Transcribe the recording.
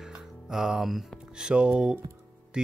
So